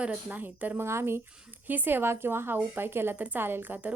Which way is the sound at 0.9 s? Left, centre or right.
Right.